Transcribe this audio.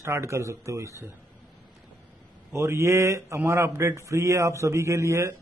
Start कर सकते हो इससे। और ये हमारा अपडेट फ्री है आप सभी के लिए।